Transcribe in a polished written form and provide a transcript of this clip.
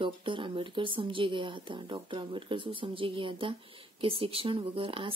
Doctor Ambedkar સમજી ગયા હતા. ડોક્ટર આંબેડકર શું સમજી ગયા હતા? કે શિક્ષણ વગર આ